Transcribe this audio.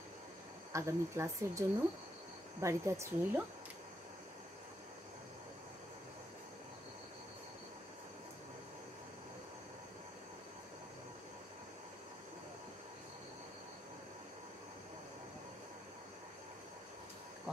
আগামী ক্লাসের জন্য বাড়ির কাজ রইল।